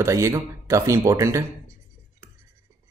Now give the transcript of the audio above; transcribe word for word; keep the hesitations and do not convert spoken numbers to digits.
बताइएगा, काफ़ी इंपॉर्टेंट है।